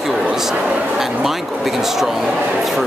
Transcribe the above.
Yours, and mine got big and strong through.